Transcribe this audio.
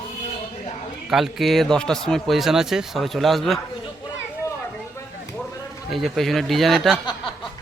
কালকে 10টার সময় পজিশন আছে, সবাই চলে আসবে। এই যে পেছনের ডিজাইন এটা।